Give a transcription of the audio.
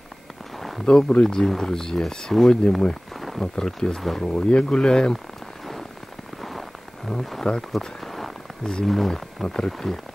Добрый день, друзья! Сегодня мы на тропе здоровья гуляем. Вот так вот зимой на тропе.